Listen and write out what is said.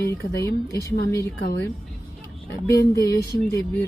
Amerika'dayım. Eşim Amerikalı. Ben de eşim de bir